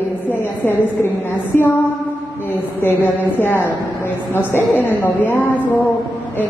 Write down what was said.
Ya sea discriminación, violencia, pues no sé, en el noviazgo, en